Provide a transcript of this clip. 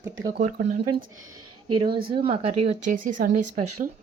పూర్తిగా కోరుకున్నాను ఫ్రెండ్స్. ఈరోజు మా కర్రీ వచ్చేసి సండే స్పెషల్.